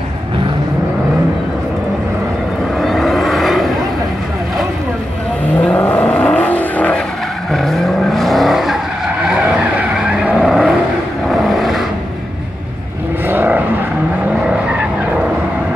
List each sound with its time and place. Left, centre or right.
2.8 s vehicle: centre
5.6 s vehicle: centre
7.5 s vehicle: centre
10.4 s vehicle: centre
13.3 s vehicle: right